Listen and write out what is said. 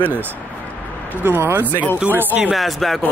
Business. What's good, my hearts? Nigga threw the ski mask back on.